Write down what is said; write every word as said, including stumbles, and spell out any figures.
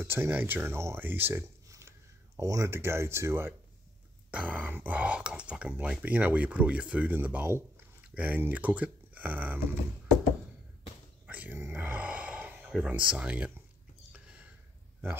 A teenager and I, he said, I wanted to go to a, um, oh, I can't fucking blank, but you know where you put all your food in the bowl and you cook it? Um, I can, oh, everyone's saying it. A